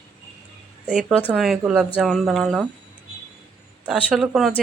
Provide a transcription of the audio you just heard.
এই প্রথমে আমি গোলাপ জামুন বানালাম। তো আসলে কোনো।